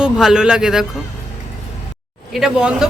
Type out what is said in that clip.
ভালো লাগে দেখো। এটা বন্ধ।